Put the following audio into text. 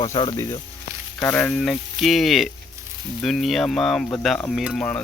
પહોંચાડી દીધો, કારણ કે દુનિયામાં બધા અમીર માણસ.